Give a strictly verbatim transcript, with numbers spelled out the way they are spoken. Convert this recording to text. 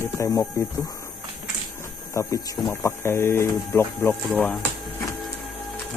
Tembok itu, tapi cuma pakai blok-blok doang.